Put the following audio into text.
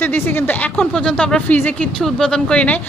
দিছি, কিন্তু এখন পর্যন্ত আমরা ফ্রিজে কিচ্ছু উদ্বোধন করি নাই।